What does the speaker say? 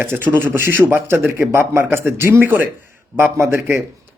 ছোট ছোট শিশু বাচ্চাদেরকে বাপ মার কাছ থেকে জিম্মি করে বাপ মাদেরকে।